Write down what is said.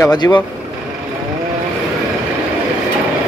ବାଜିବ।